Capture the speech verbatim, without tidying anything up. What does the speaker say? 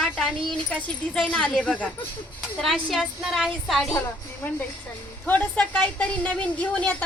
आणि युनिक अशी डिझाईन आले बघा. तर अशी असणार आहे साडी. थोडस काहीतरी नवीन घेऊन येतात.